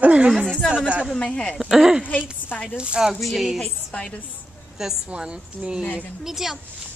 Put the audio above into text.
This is not on the top of my head. You hate spiders. Oh, really hate spiders. This one, me. Megan. Me too.